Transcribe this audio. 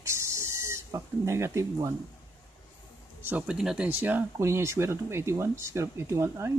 X factor negative 1. So, pwede natin siya kunin yung square root of 81. Square root of 81 ay